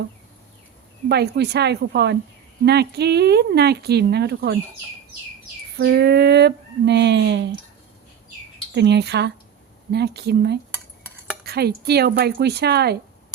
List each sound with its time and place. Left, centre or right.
1.0 s speech: right
5.7 s speech: right
8.7 s speech: right